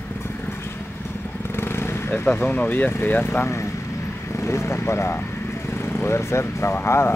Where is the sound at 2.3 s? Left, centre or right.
Left.